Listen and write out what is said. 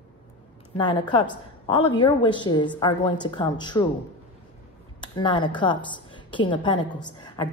Nine of Cups. All of your wishes are going to come true. Nine of Cups, King of Pentacles. I